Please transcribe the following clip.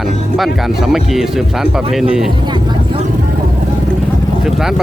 บ้านการสามัคคีสืบสานประเพณี สืบสาน